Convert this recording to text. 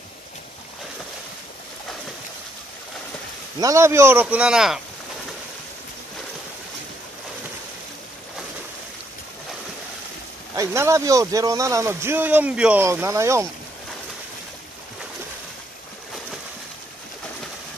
7秒67。はい、7秒07の14秒74。